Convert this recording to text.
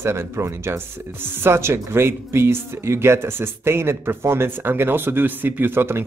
7 Pro Ninjas. It's such a great beast. You get a sustained performance. I'm gonna also do CPU throttling.